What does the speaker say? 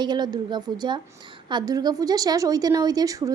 গেল দুর্গাপূজা। আর দুর্গাপূজা শেষ হইতে না হইতে শুরু।